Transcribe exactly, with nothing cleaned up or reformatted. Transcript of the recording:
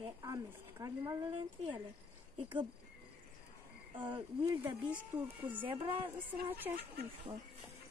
Amestecă animalele între ele. Adică uh, wildebeestul cu zebra sunt în aceeași cufă.